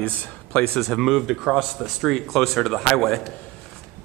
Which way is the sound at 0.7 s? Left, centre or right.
Centre.